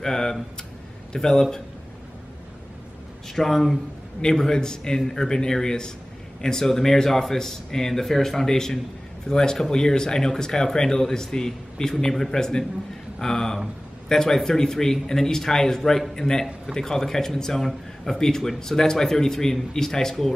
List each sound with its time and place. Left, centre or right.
0.0 s a sound: centre
1.1 s a man's voice: centre
3.3 s a man's voice: centre